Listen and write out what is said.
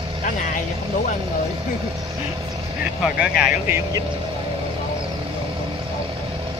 Cả ngày không đủ ăn người. Mà cả ngày có khi không dính.